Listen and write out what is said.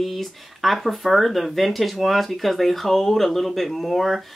I prefer the vintage ones because they hold a little bit more.